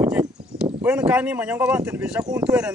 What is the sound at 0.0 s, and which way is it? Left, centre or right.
A man's voice, centre.